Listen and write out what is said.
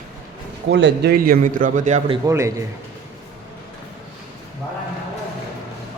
College જોઈ લ્યો મિત્રો, આ બધી આપણી કોલેજ છે.